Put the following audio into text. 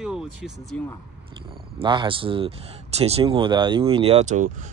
60、70斤了。那还是挺辛苦的，因为你要走。